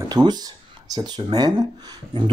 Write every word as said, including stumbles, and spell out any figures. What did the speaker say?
À tous, cette semaine, une